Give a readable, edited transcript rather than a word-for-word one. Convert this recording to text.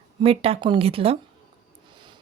मीठ टाकून घेतलं.